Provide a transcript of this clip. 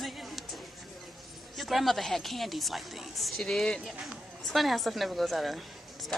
Your grandmother had candies like these. She did? Yep. It's funny how stuff never goes out of style.